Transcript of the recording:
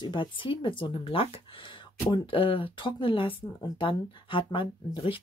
Überziehen mit so einem Lack und trocknen lassen und dann hat man ein richtig